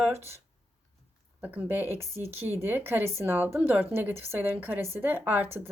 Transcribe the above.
4. Bakın b eksi 2 idi. Karesini aldım. 4. Negatif sayıların karesi de artıdır.